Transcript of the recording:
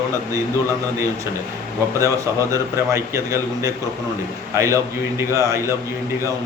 ఉన్న హిందువులందరినీ దీవించండి. గొప్ప దేవ, సహోదర ప్రేమ ఐక్యత కలిగి ఉండే కృప నుండి I love you India, I love you India.